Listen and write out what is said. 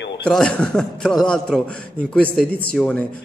Tra l'altro in questa edizione